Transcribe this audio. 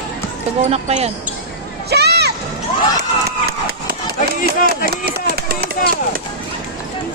Tugunak pa yan. Tag-isa, tag-isa, tag-isa.